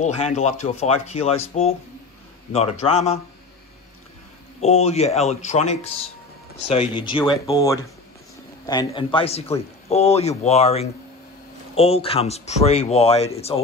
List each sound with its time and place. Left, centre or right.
0.0 s a man's voice: left
4.6 s a man's voice: left